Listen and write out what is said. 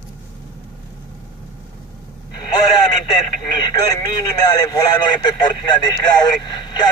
Vă reamintesc, mișcări minime ale volanului pe porțiunea de șleauri, chiar.